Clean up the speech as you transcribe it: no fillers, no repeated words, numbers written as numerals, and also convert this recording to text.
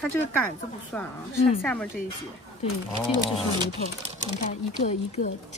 它这个杆子不算啊，下面这一节。对，这个就是芦头，你看一个一个。